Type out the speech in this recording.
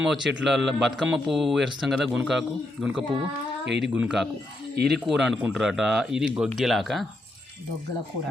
చెట్ల బతుకమ్మ పువ్వు వేస్తాం కదా, గునుకాకు, గునుక పువ్వు. ఇది గునుకాకు. ఇది కూర అనుకుంటారట. ఇది గొగ్గెలాక. దొగ్గల కూర.